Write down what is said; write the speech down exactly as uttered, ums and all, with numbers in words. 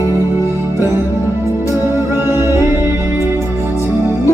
เป็นอะไร ที่